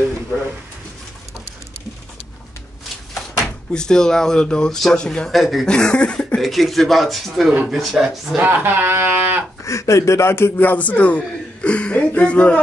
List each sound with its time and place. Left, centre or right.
3.7 s speech: centre
5.3 s speech: centre
5.7 s a sound: centre
6.4 s speech: centre
8.4 s speech: right
9.7 s a man's voice: left